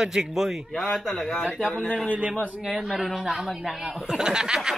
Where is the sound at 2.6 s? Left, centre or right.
Centre.